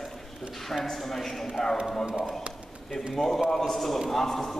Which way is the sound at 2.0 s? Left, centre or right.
Right.